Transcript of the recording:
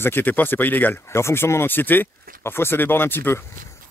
Vous inquiétez pas, c'est pas illégal. Et en fonction de mon anxiété, parfois ça déborde un petit peu.